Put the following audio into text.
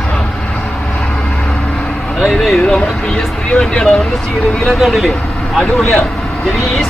അതായത് ഇത് നമ്മുടെ PS3 വണ്ടിയാണ്. അതുകൊണ്ട് സ്റ്റീറിംഗ് വീലൊക്കെ കണ്ടില്ലേ, അടിപൊളിയാ. ശരിക്കും ഈ